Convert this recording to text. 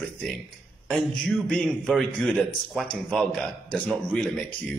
Everything. And you being very good at squatting vulgar does not really make you.